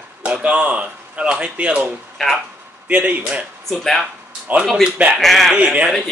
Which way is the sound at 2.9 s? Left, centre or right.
Right.